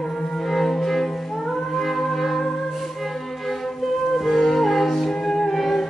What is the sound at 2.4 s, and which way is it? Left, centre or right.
Music, centre.